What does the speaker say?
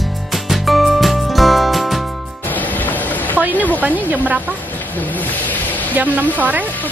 Oh, ini bukannya jam berapa? Jam 6 sore.